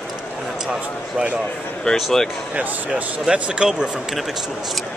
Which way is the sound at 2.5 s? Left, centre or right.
Right.